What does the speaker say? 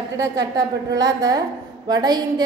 கட்டப்பட்டுள்ள அந்த வட இந்திய.